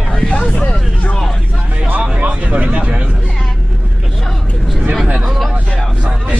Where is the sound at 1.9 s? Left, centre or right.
Right.